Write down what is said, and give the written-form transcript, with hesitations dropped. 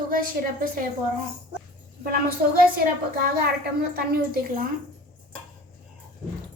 Sugar syrup செய்ய போகிறோம். இப்போ நம்ம சுகர் சிரப்புக்காக அரை டம்ளர் தண்ணி ஊற்றிக்கலாம்.